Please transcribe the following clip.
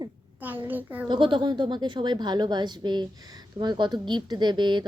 চাকরি করবো। তখন তোমাকে সবাই ভালোবাসবে, তোমাকে কত গিফট দেবে।